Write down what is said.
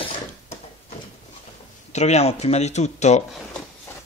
Troviamo prima di tutto